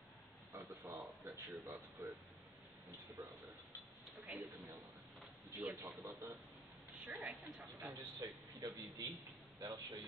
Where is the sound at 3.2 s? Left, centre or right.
Right.